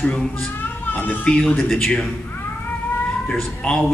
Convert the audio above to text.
Rooms, on the field, in the gym. There's always